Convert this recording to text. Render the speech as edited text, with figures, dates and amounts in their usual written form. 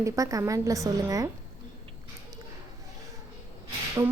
கண்டிப்பாக கமெண்டில் சொல்லுங்கள். ரொம்ப.